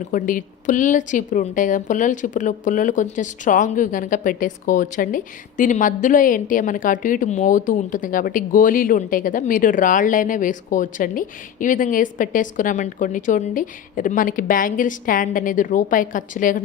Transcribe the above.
అనుకోండి, పుల్లల చీపురు ఉంటాయి కదా, పుల్లల చీపురులో పుల్లలు కొంచెం స్ట్రాంగ్ కనుక పెట్టేసుకోవచ్చండి. దీని మధ్యలో ఏంటి మనకి అటు ఇటు మోగుతూ ఉంటుంది కాబట్టి గోళీలు ఉంటాయి కదా, మీరు రాళ్ళైనా వేసుకోవచ్చండి. ఈ విధంగా వేసి పెట్టేసుకున్నామనుకోండి, చూడండి మనకి బ్యాంగిల్ స్టాండ్ అనేది రూపాయి ఖర్చు లేకుండా.